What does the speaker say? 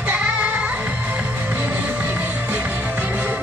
た。